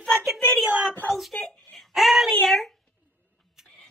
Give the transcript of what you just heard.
Fucking video I posted earlier.